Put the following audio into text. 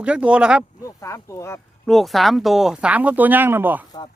จักตัวแล้วครับ ลูกสามตัวครับ ลูกสามตัวสามกับตัวย่างนั่นบ่ ครับ